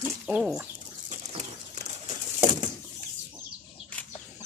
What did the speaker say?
โอ้